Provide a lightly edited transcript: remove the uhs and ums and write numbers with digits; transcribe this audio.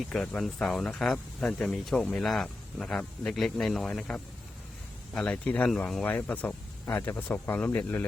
เกิดวันเสาร์นะครับ ท่านจะมีโชคมีลาภนะครับ เล็กๆน้อยๆนะครับ อะไรที่ท่านหวังไว้อาจจะประสบความสำเร็จเร็วๆ